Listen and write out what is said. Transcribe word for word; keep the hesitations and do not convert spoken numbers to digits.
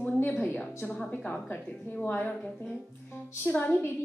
मुन्ने भैया जो वहाँ पे काम करते थे, वो आए और कहते हैं, शिवानी बेबी।